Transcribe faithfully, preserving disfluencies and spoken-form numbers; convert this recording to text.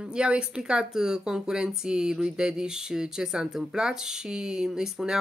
I-au explicat concurenții lui Dediș ce s-a întâmplat și îi spuneau.